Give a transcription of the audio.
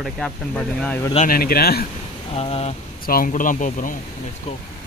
Captain பார்த்தீங்கன்னா இவர் தான் நினைக்கிறேன். ஸோ அவங்க கூட தான் போக போகிறோம். Let's go.